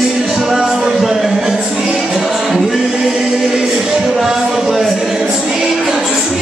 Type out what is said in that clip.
Wish that I was there. Wish that I was there.